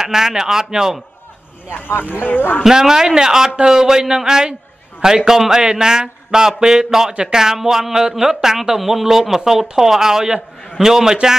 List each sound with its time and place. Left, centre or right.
0.0 s a man's voice: centre
1.7 s speech: left
2.6 s a man's voice: centre